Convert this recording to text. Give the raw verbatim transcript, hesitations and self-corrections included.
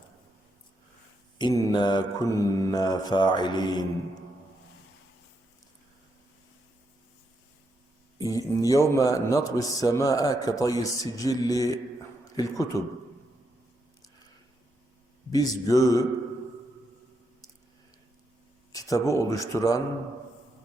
İnna kunna fa'ilin. Yevme natvis semâe ketayis sicilli lil kutub. Biz göğü kitabı oluşturan